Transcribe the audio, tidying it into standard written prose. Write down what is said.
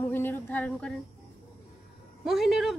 মোহিনী রূপ ধারণ করেন। মোহিনী রূপ।